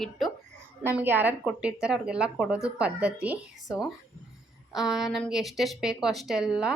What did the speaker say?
ಇಟ್ಟು ನಮಗೆ ಯಾರ್ಯಾರು ಕೊಟ್ಟಿರ್ತಾರೆ ಅವ್ರಿಗೆಲ್ಲ ಕೊಡೋದು ಪದ್ಧತಿ. ಸೊ ನಮಗೆ ಎಷ್ಟೆಷ್ಟು ಬೇಕೋ ಅಷ್ಟೆಲ್ಲ.